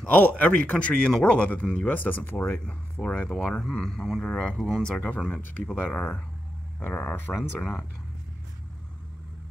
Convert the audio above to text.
Every country in the world other than the U.S. doesn't fluoride the water. I wonder who owns our government. People that are our friends or not.